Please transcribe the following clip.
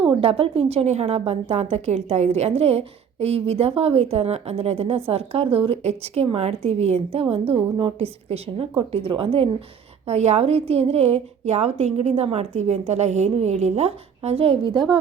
Double ಪಿಂಚಣಿ ಹಣ ಬಂತಾ ಅಂತ ಕೇಳ್ತಾ ಇದ್ರಿ. ಅಂದರೆ ಈ ವಿಧವಾ ವೇತನ ಅಂದರೆ ಅದನ್ನು ಸರ್ಕಾರದವರು ಹೆಚ್ಚಿಗೆ ಮಾಡ್ತೀವಿ ಅಂತ ಒಂದು ನೋಟಿಫಿಕೇಷನ್ನ ಕೊಟ್ಟಿದ್ದರು. ಅಂದರೆ ಯಾವ ರೀತಿ ಅಂದರೆ ಯಾವ ತಿಂಗಳಿಂದ ಮಾಡ್ತೀವಿ ಅಂತೆಲ್ಲ ಏನೂ ಹೇಳಿಲ್ಲ. ಆದರೆ ವಿಧವಾ.